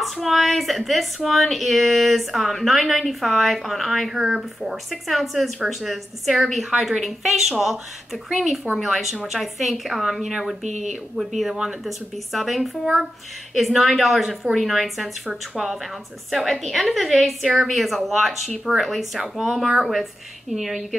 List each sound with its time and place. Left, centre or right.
0.0 s speech: centre